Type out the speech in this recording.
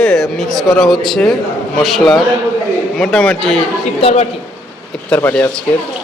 Mix করা হচ্ছে মশলা, মোটামুটি ইফতার পার্টি। ইফতার পার্টি আজকের।